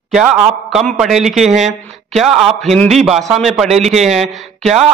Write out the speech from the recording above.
क्या आप कम पढ़े लिखे हैं? क्या आप हिंदी भाषा में पढ़े लिखे हैं? क्या